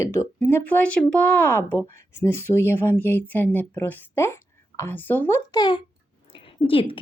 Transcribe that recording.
Не плач, бабо, знесу я вам яйце не просте, а золоте. Дітки,